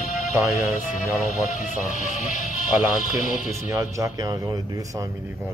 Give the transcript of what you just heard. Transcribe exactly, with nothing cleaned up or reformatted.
Quand il y a un signal, on voit qu'il s'amplifie. À l'entrée, notre signal jack est environ de deux cents millivolts.